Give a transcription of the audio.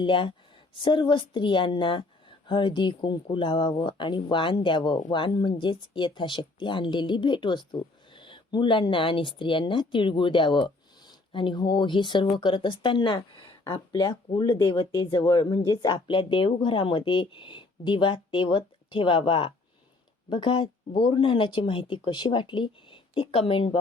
सर्व स्त्रियांना हळदी कुंकू लावावं आणि वाण द्यावं. वाण म्हणजेच यथाशक्ती आणलेली भेटवस्तू. मुलांना आणि स्त्रियांना तिळगुळ द्यावं. आणि हो, हे सर्व करत असताना आपल्या कुलदेवतेजवळ म्हणजेच आपल्या देवघरामध्ये दिवा तेवत ठेवावा. बघा, बोरन्हाणाची माहिती कशी वाटली ते कमेंट.